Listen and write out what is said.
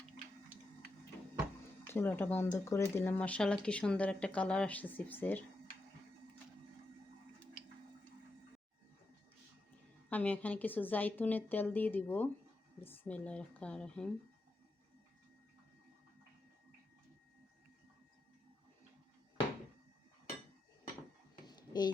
চুলাটা বন্ধ করে দিলাম। মাশাআল্লাহ কি সুন্দর একটা কালার আসছে চিপসের। আমি এখানে কিছু জাইতুনের তেল দিয়ে দিব। বিসমিল্লাহির রহমানির রহিম। এই।